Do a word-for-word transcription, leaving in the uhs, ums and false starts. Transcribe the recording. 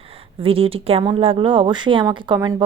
ভিডিওটি কেমন লাগলো অবশ্যই আমাকে কমেন্ট।